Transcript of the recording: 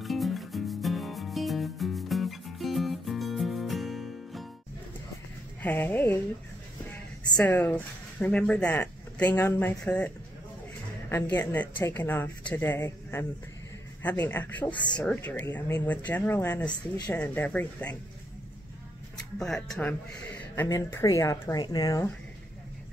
Hey, so remember that thing on my foot? I'm getting it taken off today. I'm having actual surgery. I mean, with general anesthesia and everything. But I'm in pre-op right now.